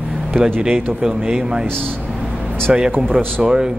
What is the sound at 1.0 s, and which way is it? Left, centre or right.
Speech, centre.